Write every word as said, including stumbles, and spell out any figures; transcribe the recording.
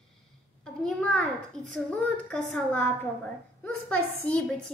Обнимают и целуют Косолапого. Ну, спасибо тебе.